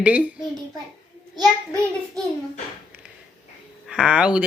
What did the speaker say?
भेंडी पण एक भेंडीच घेईन मग. हा, उद्या.